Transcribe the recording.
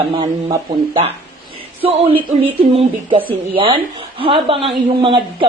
Man mapunta. So ulit-ulitin mong bigkasin iyan habang ang iyong mga